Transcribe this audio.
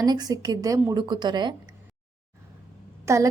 ನನಗೆ ಸಿಕ್ಕಿದ್ದೆ ಮುಡುಕುತೊರೆ.